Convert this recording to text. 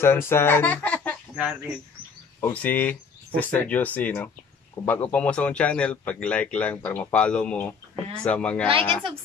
Sansan, Gary. O si Sister Josie, no? Kung bago pa mo sa akong channel, pag-like lang para ma-follow mo sa mga Like and subscribe.